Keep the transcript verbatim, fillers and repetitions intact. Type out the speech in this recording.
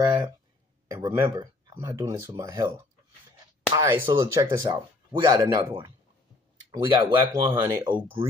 And remember, I'm not doing this for my health. All right, so look, check this out. We got another one. We got Wack one hundred, O'Greasy.